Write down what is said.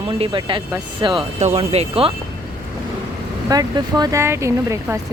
ಚಾಮುಂಡಿ ಬೆಟ್ಟಕ್ಕೆ ಬಸ್ ತೊಗೊಳ್ಬೇಕು. But before that ಇನ್ನೂ ಬ್ರೇಕ್ಫಾಸ್ಟ್.